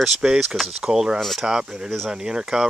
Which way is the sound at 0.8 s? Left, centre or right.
Centre.